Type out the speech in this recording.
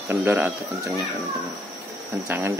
Kendor atau kencangnya teman-teman, kencangan.